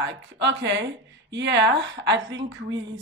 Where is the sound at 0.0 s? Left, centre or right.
Right.